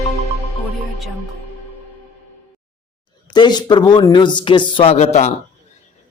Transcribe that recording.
Audio Jungle. Tej ಪ್ರಭು ನ್ಯೂಸ್ಗೆ ಸ್ವಾಗತ.